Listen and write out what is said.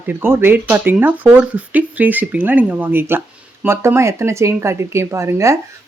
இருக்கும். ரேட் பார்த்தீங்கன்னா 450 ஃப்ரீ ஷிப்பிங்கில் நீங்கள் வாங்கிக்கலாம். மொத்தமாக எத்தனை செயின் காட்டியிருக்கேன் பாருங்கள்.